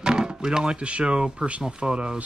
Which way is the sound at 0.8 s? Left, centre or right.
Right.